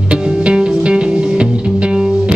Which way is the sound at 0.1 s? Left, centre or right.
Centre.